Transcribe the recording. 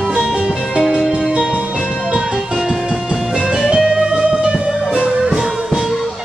(no speech)